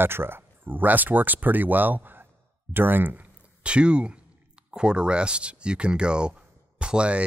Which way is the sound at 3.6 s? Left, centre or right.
Right.